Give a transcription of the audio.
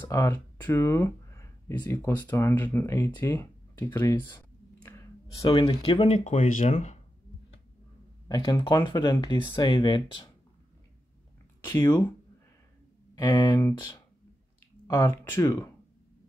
R2 is equals to 180 degrees. So in the given equation, I can confidently say that Q and R2